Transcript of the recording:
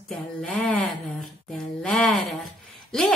Der Lehrer, der Lehrer. Lê.